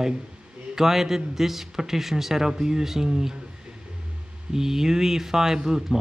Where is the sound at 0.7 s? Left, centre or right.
Centre.